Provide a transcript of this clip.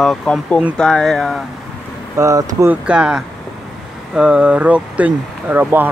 កំពុងតែធ្វើការរកទិញរបស់។